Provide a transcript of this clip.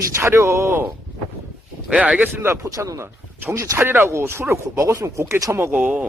차려. 예, 알겠습니다. 포차 누나. 정신 차리라고. 술을 먹었으면 곱게 처먹어.